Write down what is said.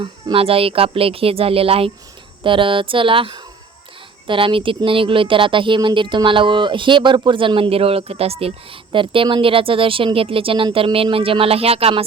माझा एक आपलं एक हे झालेलं आहे. तर चला, तर आम्ही तिथनं निघलोय. तर आता हे मंदिर तुम्हाला हे भरपूर जण मंदिर ओळखत असतील. तर ते मंदिराचं दर्शन घेतल्याच्या नंतर मेन म्हणजे मला ह्या कामा.